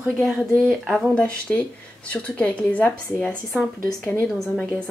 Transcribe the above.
Regardez avant d'acheter, surtout qu'avec les apps c'est assez simple de scanner dans un magasin.